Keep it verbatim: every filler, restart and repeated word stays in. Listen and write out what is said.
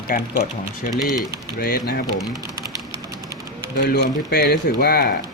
การกดของ Cherry Red นะครับผม โดยรวมพี่เป้รู้สึกว่า